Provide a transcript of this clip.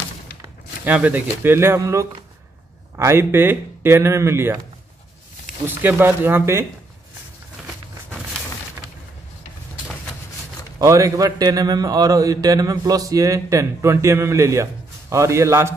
यहाँ पे देखिए पहले हम लोग आई पे 10 mm लिया, उसके बाद यहाँ पे और एक बार 10 mm और 10 mm प्लस ये 10 20 mm ले लिया, और ये लास्ट।